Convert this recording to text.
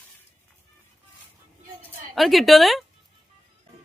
അത് കിട്ടുമത്?